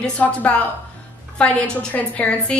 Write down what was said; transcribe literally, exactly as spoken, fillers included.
We just talked about financial transparency.